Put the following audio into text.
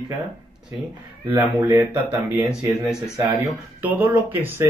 ¿Sí? La muleta también si es necesario. Todo lo que se